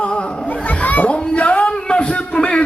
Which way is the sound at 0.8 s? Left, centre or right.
Left.